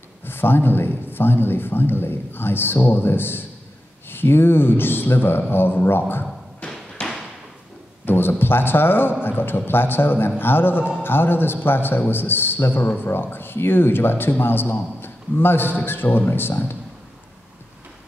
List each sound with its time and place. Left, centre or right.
0.2 s a man's voice: left
8.0 s a man's voice: left